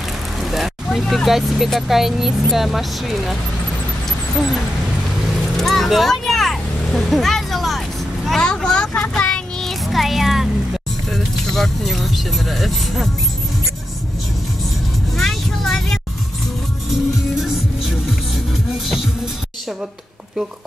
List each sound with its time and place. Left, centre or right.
0.4 s speech: centre
5.6 s vehicle: centre
9.1 s child singing: centre
11.1 s speech: centre
15.1 s vehicle: centre
16.9 s music: centre